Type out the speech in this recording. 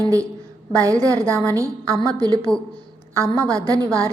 బయలుదేరదామని అమ్మ పిలుపు. అమ్మ వద్దని.